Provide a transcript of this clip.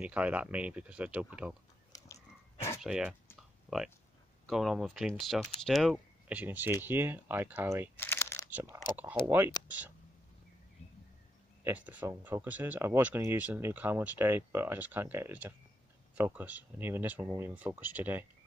Carry that mainly because of the DopeyDog. So yeah, right, going on with clean stuff still. As you can see here, I carry some alcohol wipes. If the phone focuses. I was going to use the new camera today, but I just can't get it to focus. And even this one won't even focus today.